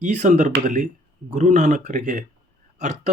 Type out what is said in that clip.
ಈ ಸಂದರ್ಭದಲ್ಲಿ ಗುರುನಾನಕರಿಗೆ ಅರ್ಥ.